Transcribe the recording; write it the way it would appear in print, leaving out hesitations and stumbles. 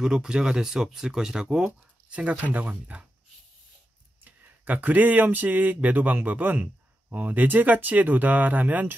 부자가 될 수 없을 것이라고 생각한다고 합니다. 그러니까 그레이엄식 매도 방법은 내재 가치에 도달하면